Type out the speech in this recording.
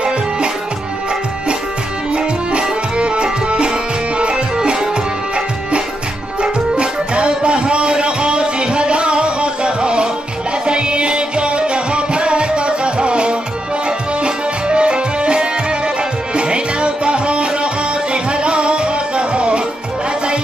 نوبهار آغازی هر آغازها، لحظه جاده ها پردازه ها. نوبهار آغازی هر آغازها.